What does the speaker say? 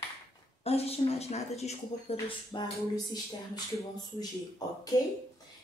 Antes de mais nada, desculpa pelos barulhos externos que vão surgir, ok?